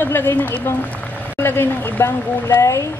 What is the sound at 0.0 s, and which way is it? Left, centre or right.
Speech, left.